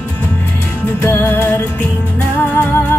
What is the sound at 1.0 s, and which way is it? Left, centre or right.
Music, left.